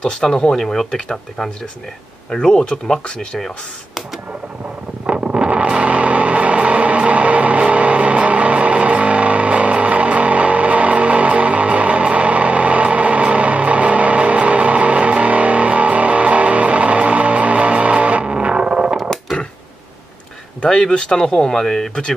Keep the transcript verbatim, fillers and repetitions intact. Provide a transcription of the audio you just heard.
と下の方にも寄ってきたって感じですね。ローをちょっとマックスにしてみます。だいぶ下の方までブチ。